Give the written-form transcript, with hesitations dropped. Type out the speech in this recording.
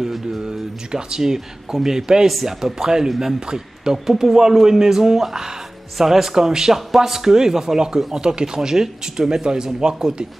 du quartier combien ils payent, c'est à peu près le même prix. Donc pour pouvoir louer une maison, ça reste quand même cher parce qu'il va falloir qu'en tant qu'étranger, tu te mettes dans les endroits cotés.